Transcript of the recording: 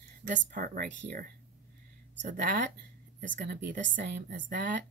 This part right here. So that is going to be the same as that.